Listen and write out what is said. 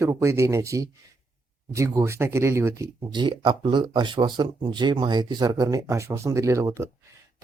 रुपये देण्याची जी घोषणा केलेली होती, जे आपलं आश्वासन, जे महायुती सरकारने आश्वासन दिलेलं होतं.